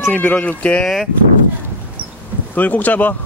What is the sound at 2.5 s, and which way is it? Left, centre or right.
Speech, left.